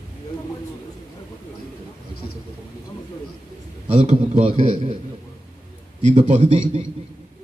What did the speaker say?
அதற்கு முன்பாக இந்த பகுதி.